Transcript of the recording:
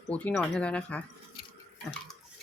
ปูที่นอนให้แล้วนะคะ อ่ะ